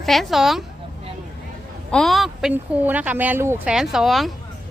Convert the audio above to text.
120,000อ๋อ เป็นครูนะคะ แม่ลูก120,000